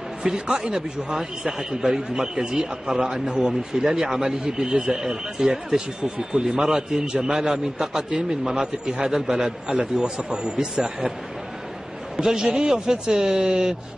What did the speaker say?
في لقائنا بجوهان في ساحة البريد المركزي، أقر أنه ومن خلال عمله بالجزائر يكتشف في كل مرة جمال منطقة من مناطق هذا البلد الذي وصفه بالساحر. L'Algérie, en fait, c'est